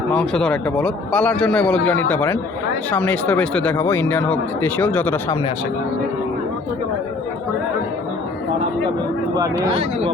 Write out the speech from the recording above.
মাংস ধর একটা বলদ, পালার জন্য এই বলদগুলো নিতে পারেন। সামনে স্তর বাই স্তর দেখাবো, ইন্ডিয়ান হোক দেশি হোক, যতটা সামনে আসে।